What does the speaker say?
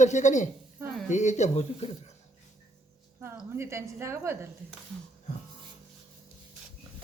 का नाही, ते याच्या भोवती फिरत राहतात. हा, म्हणजे त्यांची जागा बदलते.